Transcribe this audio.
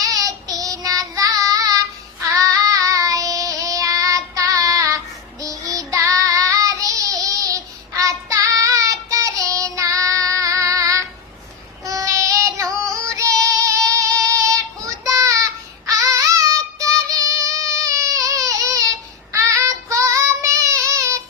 देखती नजर आए आका दीदारी अता करना। ए नूरे खुदा आकर आँखों में।